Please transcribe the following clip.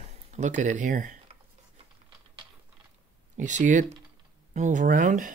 Look at it here. You see it move around?